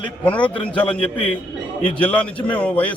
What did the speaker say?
పునరుద్ధరించాలని చెప్పి ఈ జిల్లా నుంచి మేము వైఎస్.